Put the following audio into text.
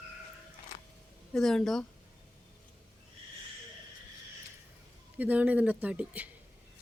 ഇത് കണ്ടോ, ഇതാണ് ഇതിന്റെ തടി.